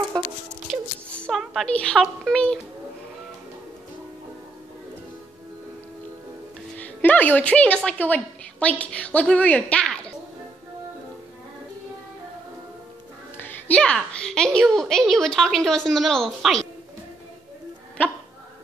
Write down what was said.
Can somebody help me? No, you were treating us like you were like we were your dad. Yeah, and you were talking to us in the middle of a fight. Plop.